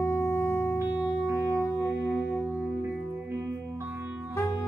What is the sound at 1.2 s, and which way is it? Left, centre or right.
Music, right.